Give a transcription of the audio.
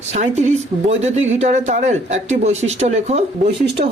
37, বৈদ্যুতিক হিটারের তারের একটি বৈশিষ্ট্য লেখো। বৈশিষ্ট্য।